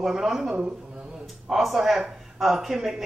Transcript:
Women on the Move. Women on the Move. Also have Kim McNeil.